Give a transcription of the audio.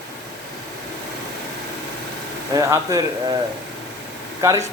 হাতের কারিশমা।